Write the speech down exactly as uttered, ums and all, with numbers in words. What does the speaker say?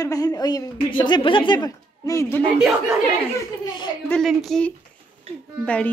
बहन, ये सबसे सबसे नहीं, दुल्हन दुल्हन की बड़ी।